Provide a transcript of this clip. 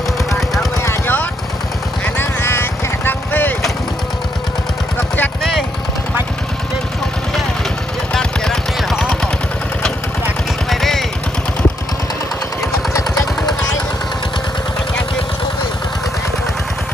បាទ ដល់វាអាយ៉តអាហ្នឹង អាចចេះដឹងទេ សុខចិត្តទេ បាច់យើងឈប់វា យើងដឹងចរិតគេល្អ បាទ គីបទៅទេ យើងចិត្តចេញខ្លួនឯង បាច់ចាំយើងឈប់ទេ។